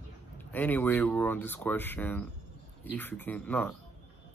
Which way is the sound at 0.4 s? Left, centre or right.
Centre.